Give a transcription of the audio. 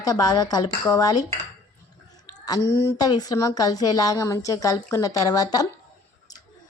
బాగా కలుపుకోవాలి. అంత మిశ్రమం కలిసేలాగా మంచిగా కలుపుకున్న తర్వాత.